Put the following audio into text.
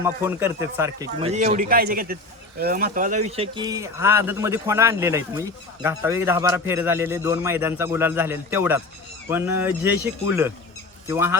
Phone करतात सारखे की म्हणजे एवढी काळजी घेतात. महत्वाचा विषय की हा आदतमध्ये खोंडा आणलेला आहे, म्हणजे घाटावे 10-12 फेरे झालेले, दोन मैदानचा गुलाल झालेला तेवढाच. पण जे शिकवलं किंवा हा.